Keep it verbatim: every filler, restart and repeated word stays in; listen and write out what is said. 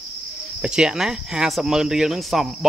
បញ្ជាក់ណាហាសិបម៉ឺនរៀលហ្នឹងសំ។